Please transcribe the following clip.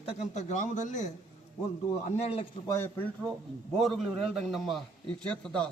ಇರ್ತಕ್ಕಂಥ ಗ್ರಾಮದಲ್ಲಿ ಒಂದು 12 ಲಕ್ಷ ರೂಪಾಯಿ ಫಿಲ್ಟ್ರು, ಬೋರುಗಳು ಇವ್ರು ಹೇಳ್ದಂಗೆ ನಮ್ಮ ಈ ಕ್ಷೇತ್ರದ.